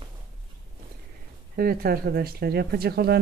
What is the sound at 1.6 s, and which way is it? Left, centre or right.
Speech, right.